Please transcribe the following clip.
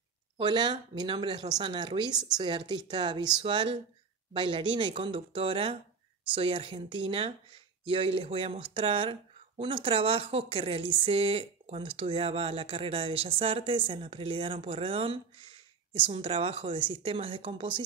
Hola, mi nombre es Rosana Ruiz, soy artista visual, bailarina y conductora, soy argentina y hoy les voy a mostrar unos trabajos que realicé cuando estudiaba la carrera de Bellas Artes en la Prelidiana Pueyrredón. Es un trabajo de sistemas de composición.